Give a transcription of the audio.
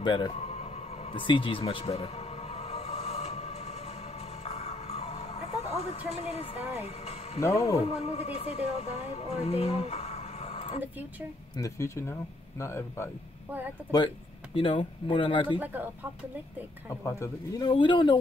Better. The CG is much better. I thought all the Terminators died. No. In one movie they say they all died, or they all in the future. In the future, no. Not everybody. Well, I thought. But you know, more than likely. Looked like an apocalyptic kind of. Apocalyptic. You know, we don't know.